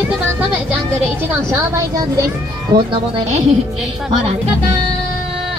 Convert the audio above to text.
マンサム、ジャングル一の商売上手です。こんなものね。ほら、方。